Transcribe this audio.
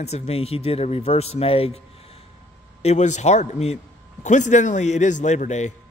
Of me, he did a reverse meg. It was hard. I mean, coincidentally, it is Labor Day.